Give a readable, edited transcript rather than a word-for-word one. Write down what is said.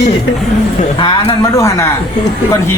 หาอันนั้นมาดูหนน่ะก้อนหิ